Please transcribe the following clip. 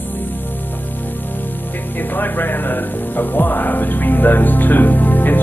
If I ran a wire between those two